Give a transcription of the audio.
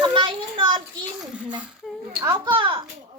ทำไมถึงนอนกินนะ เอาก็